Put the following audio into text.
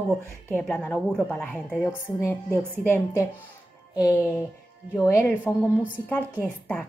Que es plátano burro para la gente de Occidente. Yo era el fongo musical que está.